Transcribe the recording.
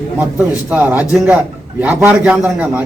మొత్తం ఇష్ట రాజ్యంగా వ్యాపార కేంద్రంగా.